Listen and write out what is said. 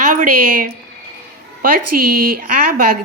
આવડે. પછી આ ભાગ.